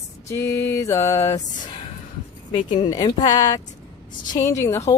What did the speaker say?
Jesus. Making an impact. It's changing the whole